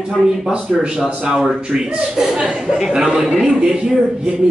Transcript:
Tummy Buster sour treats. And I'm like, when you get here, hit me.